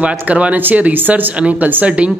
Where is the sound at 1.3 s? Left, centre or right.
Centre.